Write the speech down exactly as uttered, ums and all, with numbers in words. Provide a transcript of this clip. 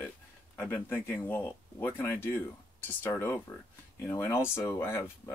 I've been thinking, well, what can I do to start over? You know, and also I have.